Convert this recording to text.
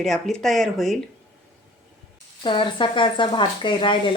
आपली तयार होईल. तर सकाळचा भात काही राहिलेला.